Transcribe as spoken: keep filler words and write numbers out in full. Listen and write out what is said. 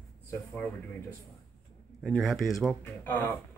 So far, we're doing just fine. And you're happy as well? Yeah. Uh,